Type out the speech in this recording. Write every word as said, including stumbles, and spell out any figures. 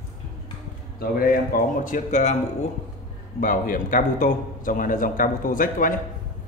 Rồi bên đây em có một chiếc mũ bảo hiểm Kabuto, dòng này là dòng Kabuto Jack các bác nhé.